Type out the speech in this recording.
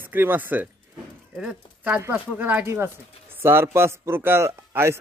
Ice cream আছে। এটা 4-5 প্রকার আইটেম আছে। 4-5 প্রকার।